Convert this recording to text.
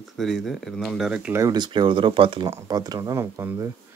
தெரியுது. இருந்தாலும் direct live display ஒரு தடவை பார்த்துடலாம். பார்த்துட்டோம்னா நமக்கு வந்து.